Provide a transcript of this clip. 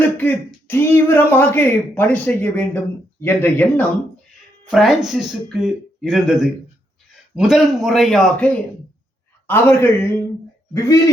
தீவிரமாக பணி செய்ய வேண்டும் என்ற எண்ணம் பிரான்சிஸுக்கு இருந்தது. முதல் முறையாக அவர்கள்.